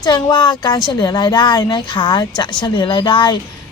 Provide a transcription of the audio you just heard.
แจ้งว่าการเฉลี่ยรายได้นะคะ จะเฉลี่ยรายได้